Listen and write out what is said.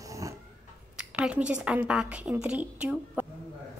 Let me just unpack in 3, 2, 1.